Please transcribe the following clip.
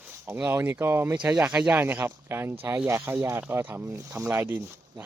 ของเรานี่ก็ไม่ใช้ยาฆ่าหญ้านะครับ การใช้ยาฆ่าหญ้าก็ทำลายดินนะ